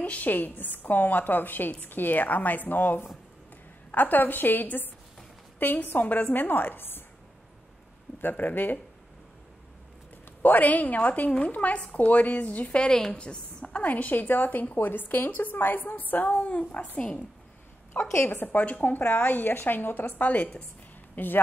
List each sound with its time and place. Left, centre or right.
0.0 s a woman's voice: left
8.2 s a woman's voice: left
10.4 s a woman's voice: left
17.9 s a woman's voice: left
21.1 s a sound: left